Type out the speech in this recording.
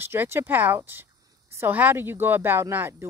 Stretch your pouch. So how do you go about not doing?